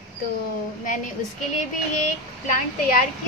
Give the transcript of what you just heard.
तो मैंने उसके लिए भी ये एक प्लांट तैयार किया।